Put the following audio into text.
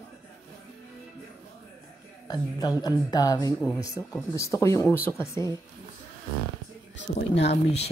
Ang daming usok. Gusto ko yung usok kasi. Gusto ko inaamoy siya.